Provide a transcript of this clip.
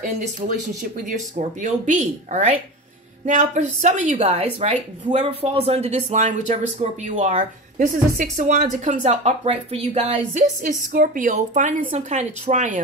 In this relationship with your Scorpio B, all right? Now, for some of you guys, right, whoever falls under this line, whichever Scorpio you are, this is a Six of Wands. It comes out upright for you guys. This is Scorpio finding some kind of triumph.